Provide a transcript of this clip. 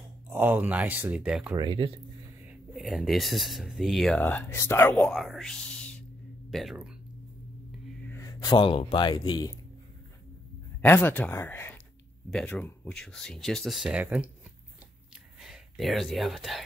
All nicely decorated. And this is the Star Wars bedroom, followed by the Avatar bedroom, which you'll see in just a second. There's the Avatar.